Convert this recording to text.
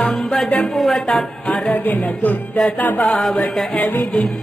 සම්බද පුවතක් අරගෙන සුද්ධ සභාවට ඇවිදින්.